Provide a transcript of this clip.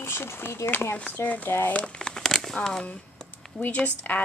You should feed your hamster a day. We just add.